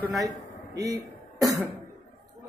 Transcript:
ఉన్నాయి. ఈ